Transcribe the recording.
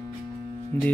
Hindi.